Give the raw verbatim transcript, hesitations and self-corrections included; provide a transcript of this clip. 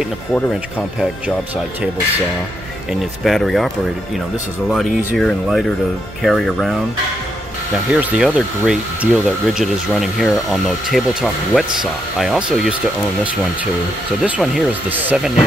And a quarter inch compact job site table saw, and it's battery operated. You know, this is a lot easier and lighter to carry around. Now here's the other great deal that Ridgid is running here on the tabletop wet saw. I also used to own this one too. So this one here is the seven